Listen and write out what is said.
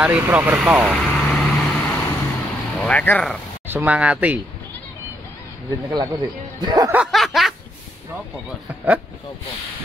Purwokerto. Leker, semangati. Nyekel aku sih. Sopo, Bos? Sopo?